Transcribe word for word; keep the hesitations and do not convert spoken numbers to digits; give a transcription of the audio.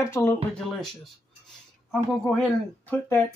Absolutely delicious. I'm gonna go ahead and put that.